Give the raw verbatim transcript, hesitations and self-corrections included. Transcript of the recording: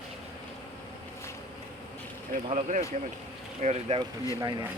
এবার ভালো করে এবারে দেখো ইয়ে লাইনে।